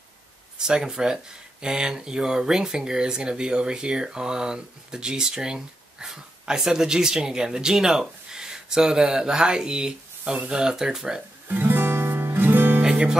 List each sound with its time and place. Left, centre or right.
0.6 s speech: centre
11.4 s music: right
12.8 s music: centre